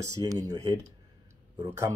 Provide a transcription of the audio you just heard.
Seeing in your head, it'll come.